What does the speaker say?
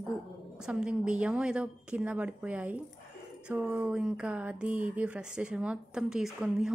Something బియ్యమో ఏదో కింద పడిపోయాయి. సో ఇంకా అది ఇది ఫ్రస్ట్రేషన్ మొత్తం తీసుకుంది.